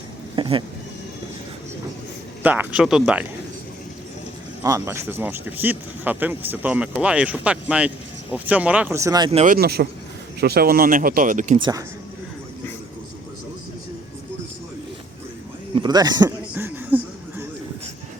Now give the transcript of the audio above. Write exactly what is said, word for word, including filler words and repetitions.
Так, що тут далі? А, бачите, знову ж таки, вхід, хатинку Святого Миколая. І що так навіть в цьому ракурсі навіть не видно, що, що ще воно не готове до кінця. Добрий день.